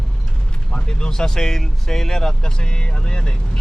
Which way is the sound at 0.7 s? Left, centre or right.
Left.